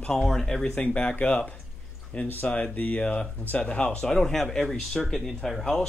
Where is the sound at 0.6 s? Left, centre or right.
Left.